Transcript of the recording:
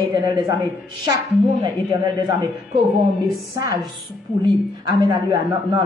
Éternel des armées, chak moun, Éternel des armées, ke w voye yon mesaj pou li. Amèn, alelouya, nan.